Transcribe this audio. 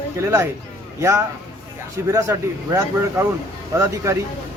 केलेला आहे. या शिबिरासाठी वेळात वेळ काढून पदाधिकारी.